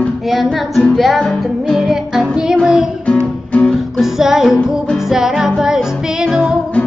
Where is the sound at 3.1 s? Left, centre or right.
Centre.